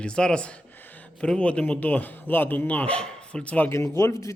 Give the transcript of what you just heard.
Зараз приводимо до ладу наш Volkswagen Golf.